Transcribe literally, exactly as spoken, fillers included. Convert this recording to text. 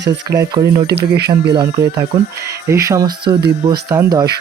Subscribe করে notification bell on করে থাকুন এই সমস্ত দিব্যস্থান দর্শন।